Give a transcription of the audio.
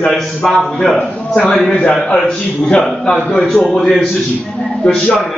成18伏特，上会变成27伏特，让各位做过这件事情，就希望你们。